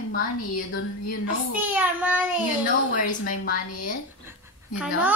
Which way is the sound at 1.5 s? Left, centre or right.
Centre.